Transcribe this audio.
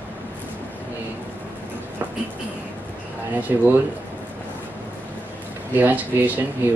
गाण्याचे बोल देवांश क्रिएशन ही.